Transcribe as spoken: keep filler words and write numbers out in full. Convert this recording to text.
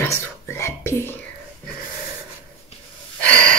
Razu lepiej.